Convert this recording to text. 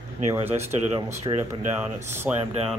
Anyways, I stood it almost straight up and down. It slammed down.